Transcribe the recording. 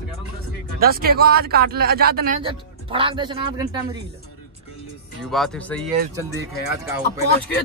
10K को आज काट ले, आजाद नहीं जब फड़ाक दे आध घंटा में रील। ये बात सही है, चल देखे आज का हो। पहुंच के।